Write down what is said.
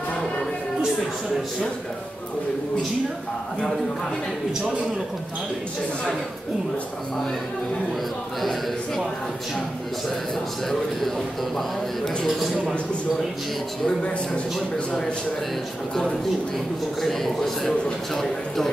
Tu stesso adesso gira 21 carte, i jolly non lo contare, gira 1, 2, 3, 4, 5, 6, 7, 8, 9, 10, 10, dovrebbe essere, secondo me, pensare essere ancora di più concreto, poco prezioso. 18.